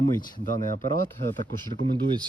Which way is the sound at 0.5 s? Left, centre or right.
Right.